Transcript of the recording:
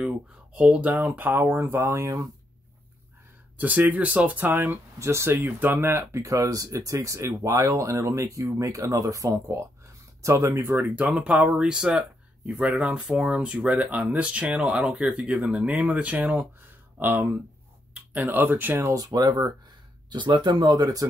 Hold down power and volume. To save yourself time, just say you've done that, because it takes a while and it'll make you make another phone call. Tell them you've already done the power reset. You've read it on forums. You read it on this channel. I don't care if you give them the name of the channel and other channels, whatever. Just let them know that it's a